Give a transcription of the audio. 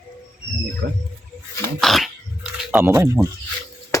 Amo ba yun?